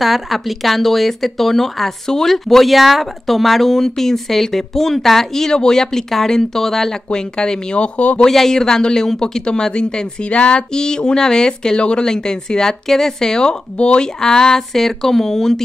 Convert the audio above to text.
Aplicando este tono azul, voy a tomar un pincel de punta y lo voy a aplicar en toda la cuenca de mi ojo. Voy a ir dándole un poquito más de intensidad y una vez que logro la intensidad que deseo, voy a hacer como un